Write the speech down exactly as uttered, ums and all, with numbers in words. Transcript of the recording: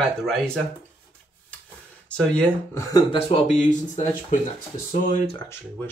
About the razor. So yeah, that's what I'll be using today. Just putting that to the side. Actually, where